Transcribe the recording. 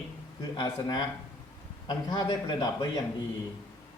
คืออาสนะ อันข้าได้ประดับไว้อย่างดี